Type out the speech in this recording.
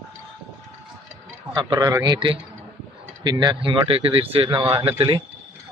അപ്പുറം ഇറങ്ങിയിട്ട് പിന്നെ ഇങ്ങോട്ടേക്ക് തിരിച്ചു വരുന്ന വാഹനത്തിൽ.